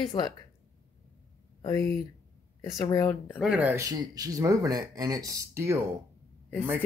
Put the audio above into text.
Look. I mean, it's around. Look at that. She's moving it, and it's still. It's